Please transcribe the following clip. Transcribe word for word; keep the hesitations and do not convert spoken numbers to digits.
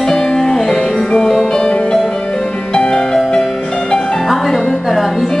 Rainbow。雨が降ったら虹。